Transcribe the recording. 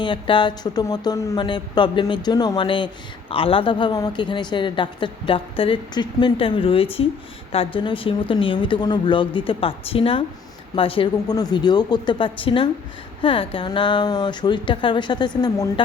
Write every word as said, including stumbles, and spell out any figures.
একটা ছোটো মতন মানে প্রবলেমের জন্য মানে আলাদাভাবে আমাকে এখানে এসে ডাক্তার ডাক্তারের ট্রিটমেন্টে আমি রয়েছি, তার জন্য আমি সেই মতো নিয়মিত কোনো ব্লগ দিতে পারছি না বা সেরকম কোনো ভিডিওও করতে পারছি না। হ্যাঁ, কেননা শরীরটা খারাপের সাথে সাথে মনটা।